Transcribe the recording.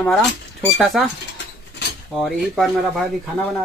हमारा छोटा सा, और यहीं पर मेरा भाई भी खाना बना।